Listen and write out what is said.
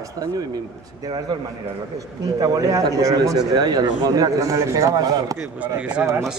Castaño y mimbre. Sí. De las dos maneras, lo que es punta volea y de Suele ser de haya normalmente. Cuando le pegabas, ¿Por qué? Pues tiene que ser más.